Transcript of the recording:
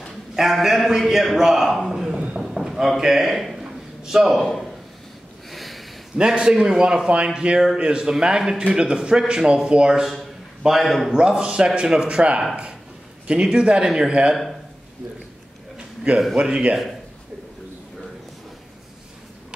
And then we get rough. Okay? So, next thing we want to find here is the magnitude of the frictional force by the rough section of track. Can you do that in your head? Yes. Good. What did you get?